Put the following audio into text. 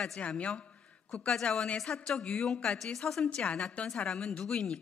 하며 국가자원의 사적 유용까지 서슴지 않았던 사람은 누구입니까?